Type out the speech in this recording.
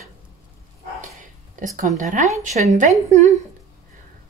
Das kommt da rein, schön wenden.